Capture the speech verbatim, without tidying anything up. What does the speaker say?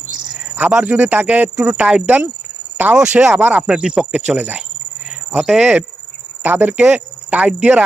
আবার যদি তাকে একটু টাইট দেন, তাও সে আবার আপনার বিপক্ষে চলে যায়। অতএব তাদেরকে টাইট দিয়ে।